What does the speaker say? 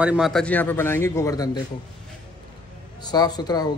हमारी माता जी यहाँ पे बनाएंगी गोवर्धन, देखो साफ सुथरा हो।